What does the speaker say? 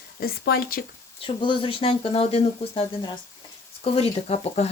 З пальчик, щоб було зручненько на один укус, на один раз. Сковорідка поки.